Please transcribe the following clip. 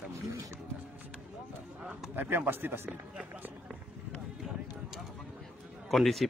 Tapi yang pasti pasti libur. Kondisi.